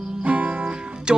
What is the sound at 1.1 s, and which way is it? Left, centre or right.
Music, right.